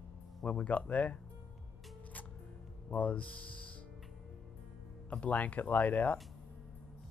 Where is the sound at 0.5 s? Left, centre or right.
Left.